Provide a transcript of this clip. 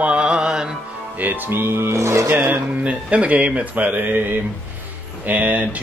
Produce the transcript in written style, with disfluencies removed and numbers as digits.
It's me again. In the game, it's my name. And